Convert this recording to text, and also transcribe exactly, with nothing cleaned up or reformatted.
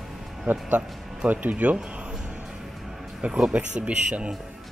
Retak per tujuh. Group exhibition.